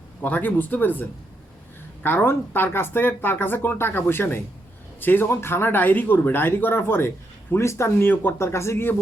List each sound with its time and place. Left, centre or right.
0.2 s speech: left
2.0 s speech: left